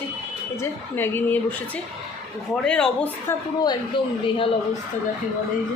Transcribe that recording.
এই যে ম্যাগি নিয়ে বসেছি। ঘরের অবস্থা পুরো একদম বেহাল অবস্থা যাকে বলে। এই যে।